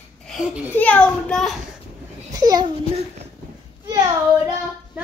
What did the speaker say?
Fiona. Fiona. Fiona.